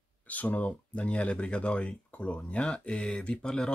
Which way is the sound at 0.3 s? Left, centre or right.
Left.